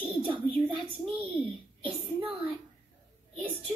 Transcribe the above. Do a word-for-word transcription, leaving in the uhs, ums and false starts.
D W, that's me. It's not. It's too.